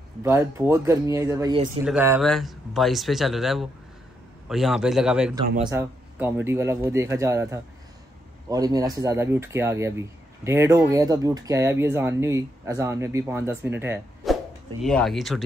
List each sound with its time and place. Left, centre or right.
0.2 s speech: centre